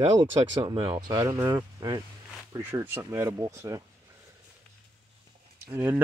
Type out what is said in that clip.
That looks like something else. I don't know. I'm pretty sure it's something edible. So, and then